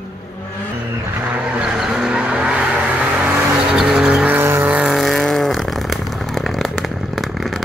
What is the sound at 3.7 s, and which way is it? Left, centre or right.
Vehicle, centre.